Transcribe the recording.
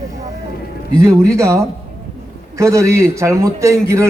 이제 우리가 그들이 잘못된 길을